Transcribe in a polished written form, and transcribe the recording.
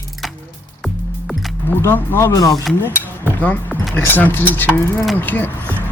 Buradan ne yapıyorsun abi şimdi? Buradan eksentriği çeviriyorum ki.